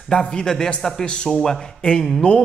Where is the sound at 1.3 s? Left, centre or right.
Centre.